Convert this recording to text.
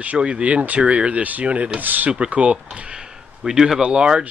Show you the interior of this unit. It's super cool. We do have a large